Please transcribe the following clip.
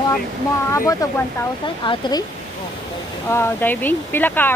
Moabot og 1,000, 3? Oh, diving. Pila ka?